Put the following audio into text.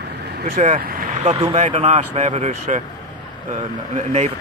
Dus dat doen wij daarnaast. We hebben dus een neven.